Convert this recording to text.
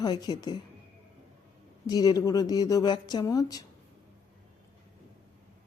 হয় খেতে। জিরের গুঁড়ো দিয়ে দেবো 1 চামচ।